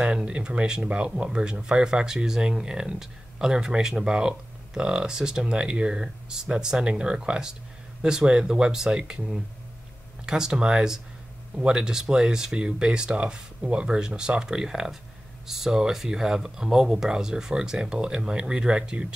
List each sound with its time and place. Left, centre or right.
0.0 s speech: right